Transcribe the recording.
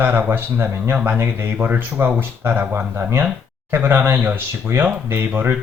싶다라고 하신다면요. 만약에 네이버를 추가하고 싶다라고 한다면 탭을 하나 여시고요. 네이버를